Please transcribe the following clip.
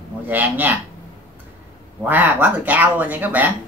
Màu vàng nha. Wow, quá là cao luôn rồi nha các bạn.